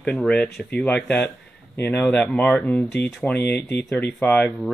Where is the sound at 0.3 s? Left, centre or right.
Centre.